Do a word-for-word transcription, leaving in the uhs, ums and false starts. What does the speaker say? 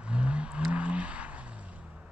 (no speech)